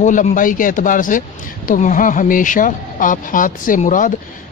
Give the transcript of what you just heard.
हो लंबाई के एतबार से, तो वहाँ हमेशा आप हाथ से मुराद।